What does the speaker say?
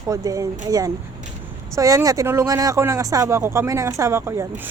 Ko din. Ayan. So, ayan nga, tinulungan na ako ng asawa ko. Kami ng asawa ko yan.